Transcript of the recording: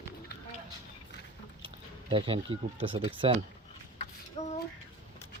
দেখেন কি করতেছে, দেখছেন?